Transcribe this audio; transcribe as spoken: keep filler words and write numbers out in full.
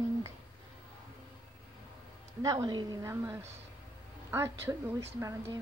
That was easy, that must. I took the least amount of damage.